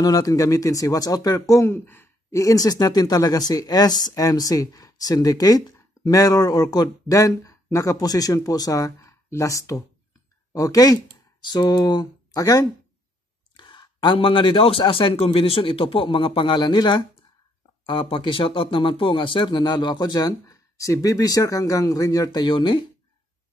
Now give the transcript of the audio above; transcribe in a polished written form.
Natin gamitin si Watch Out Pair kung i-insist natin talaga si SMC, Syndicate, Mirror or Code. Then, nakaposition po sa last two. Okay? So, again, ang mga nidaog sa assigned combination, ito po mga pangalan nila. Paki-shoutout naman po nga sir, nanalo ako dyan. Si BB Shark hanggang Rainier Tayone.